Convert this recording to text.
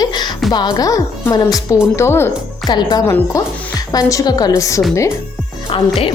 బాగా మనం స్పూన్తో కలిపామనుకో మంచిగా కలుస్తుంది. అంతే.